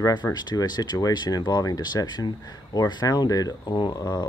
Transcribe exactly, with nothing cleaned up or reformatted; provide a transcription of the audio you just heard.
Reference to a situation involving deception or founded on, uh,